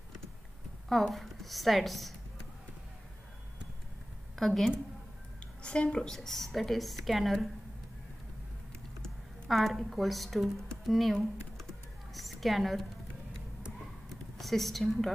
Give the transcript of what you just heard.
Of sides. Again same process, that is scanner r equals to new scanner system.